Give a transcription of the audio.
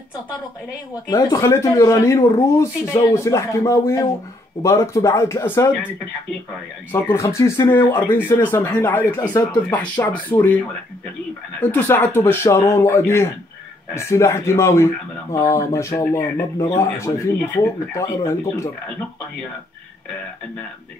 التطرق إليه وكيف ما أنتم خليتوا الإيرانيين والروس يسووا سلاح كيماوي وباركتوا بعائلة الأسد. يعني في الحقيقة يعني صار لكم 50 سنة و40 سنة سامحين لعائلة الأسد تذبح الشعب السوري. ولكن تغيب عن أنتم ساعدتوا بشارون وأبيه بالسلاح الكيماوي. ما شاء الله، مبنى رائع، شايفين من فوق من الطائرة الهليكوبتر. النقطة هي أن.